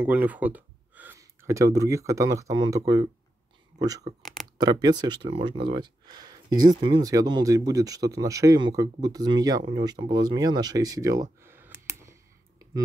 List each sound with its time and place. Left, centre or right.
0.0 s speech: centre
4.2 s a sound: centre
4.6 s speech: centre